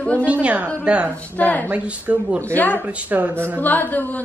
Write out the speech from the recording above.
У меня, да, магическая уборка. Я уже прочитала. Да, складываю.